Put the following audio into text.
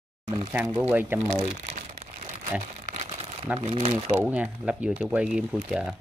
Bình xăng của quay 110. Đây, nắp những như cũ nha, lắp vừa cho quay ghim Future.